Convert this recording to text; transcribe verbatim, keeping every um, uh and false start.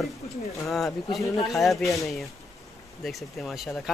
हाँ, अभी कुछ इन्होंने खाया पिया नहीं है, देख सकते हैं माशाल्लाह।